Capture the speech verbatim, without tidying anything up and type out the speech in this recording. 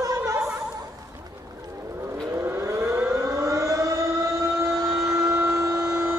ざいます。